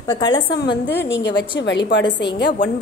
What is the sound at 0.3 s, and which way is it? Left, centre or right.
A woman's voice, left.